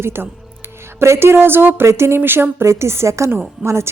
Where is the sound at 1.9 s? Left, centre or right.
Right.